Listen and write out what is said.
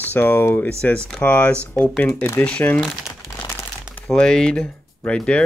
So it says KAWS Open Edition Played right there.